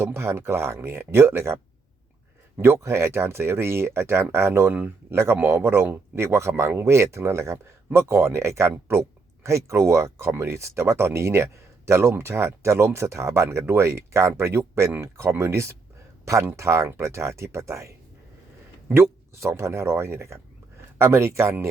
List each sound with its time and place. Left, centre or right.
0.0 s speech: right
2.6 s speech: right
18.9 s speech: right